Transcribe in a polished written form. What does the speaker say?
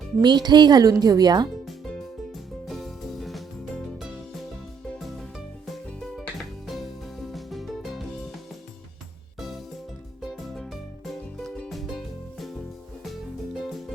मीठही घालून घेऊया.